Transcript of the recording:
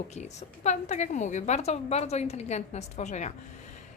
Tak jak mówię, bardzo, bardzo inteligentne stworzenia.